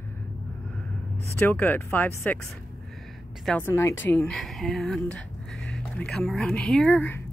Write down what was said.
Still good, 5/6/2019. And let me come around here.